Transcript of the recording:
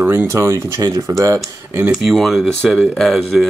Ringtone, you can change it for that. And if you wanted to set it as